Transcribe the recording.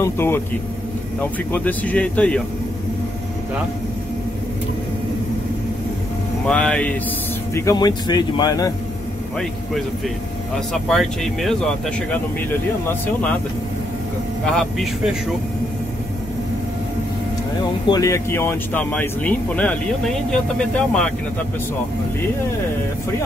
Plantou aqui. Então ficou desse jeito aí, ó. Tá? Mas fica muito feio demais, né? Olha aí que coisa feia. Essa parte aí mesmo, ó, até chegar no milho ali, ó, não nasceu nada. O carrapicho fechou. Aí, vamos colher aqui onde tá mais limpo, né? Ali nem adianta meter a máquina, tá, pessoal? Ali é friagem.